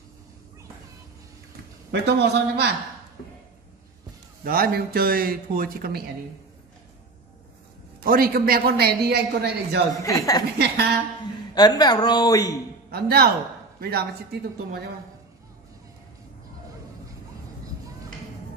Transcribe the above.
Mình tô màu xong các bạn. Đấy, mình không chơi thua chỉ con mẹ đi. Ô thì con mẹ con này đi, anh con này lại giờ cái gì con mẹ. Ấn vào rồi. Ấn đâu? Bây giờ mình sẽ tiếp tục tô màu cho các bạn.